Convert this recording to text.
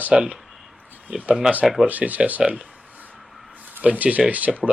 असाल, 50-60 वर्षाचे असाल, 45च्या पुढं.